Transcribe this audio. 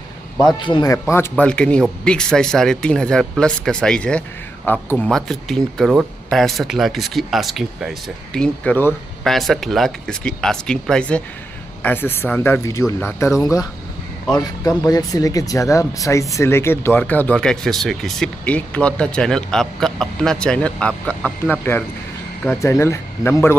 Bathroom है, 5 balcony और big size 3500 plus का साइज है। आपको मात्र 3 करोड़ 65 लाख इसकी आस्किंग प्राइस है। 3 करोड़ 65 लाख इसकी आस्किंग प्राइस है। ऐसे शानदार वीडियो लाता रहूँगा और कम बजट से लेके ज़्यादा साइज से लेके द्वारका, द्वारका एक्सप्रेसवे की सिर्फ एक लौता चैनल, आपका अपना चैनल, आपका अपना प्यार का चैनल नंबर 1।